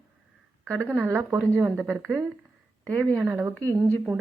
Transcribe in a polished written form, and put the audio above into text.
கடுகு நல்லா பொரிஞ்சு வந்த பிறகு தேவையான அளவுக்கு இஞ்சி பூண்டு.